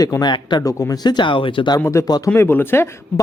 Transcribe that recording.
যে কোনো একটা ডকুমেন্টসই চাওয়া হয়েছে। তার মধ্যে প্রথমেই বলেছে।